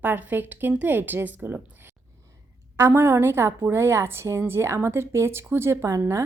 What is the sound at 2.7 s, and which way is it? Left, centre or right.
A woman's voice, right.